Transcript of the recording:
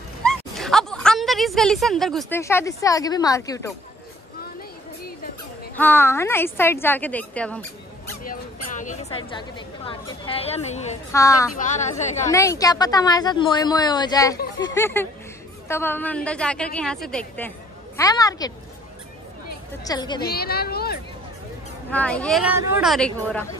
अब अंदर इस गली से अंदर घुसते हैं, शायद इससे आगे भी मार्केट हो। हाँ, नहीं, इधर ही इधर घूमने। हाँ है ना, इस साइड जाके देखते हैं अब हम। अभी अब अपने आगे के साइड जाके देखते हैं मार्केट है या नहीं है। हाँ। या दीवार आ जाएगा। नहीं, क्या पता हमारे साथ मोए मोए हो जाए। तो अब हम अंदर जाकर के यहाँ से देखते हैं, है मार्केट, तो चल के देखते हैं। ये रहा रोड। हाँ ये रहा रोड और एक वो रहा।